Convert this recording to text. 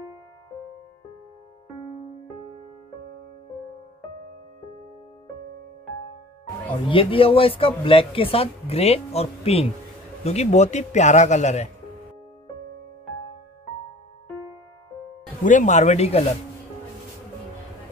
और ये दिया हुआ इसका ब्लैक के साथ ग्रे और पिंक, जो कि बहुत ही प्यारा कलर है, पूरे मारवाड़ी कलर।